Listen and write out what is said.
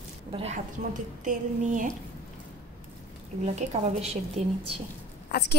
এবারে হাতের মধ্যে তেল নিয়ে এগুলোকে কাবাবের শেপ দিয়ে নিচ্ছি। আজকে।